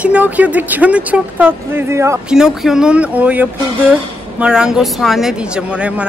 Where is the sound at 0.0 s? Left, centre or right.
Centre.